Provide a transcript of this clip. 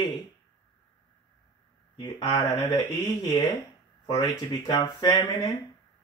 You add another E here for it to become feminine.